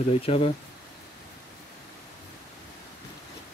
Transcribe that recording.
At each other.